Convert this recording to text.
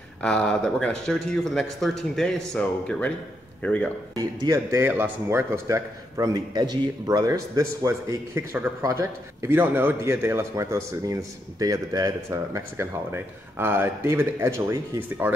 That we're going to show to you for the next 13 days, so get ready. Here we go. The Dia de los Muertos deck from the Edgey Brothers. This was a Kickstarter project. If you don't know, Dia de los Muertos, it means Day of the Dead. It's a Mexican holiday. David Edgerly, he's the artist.